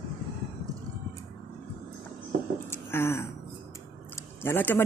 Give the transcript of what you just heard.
เดี๋ยวเราจะมา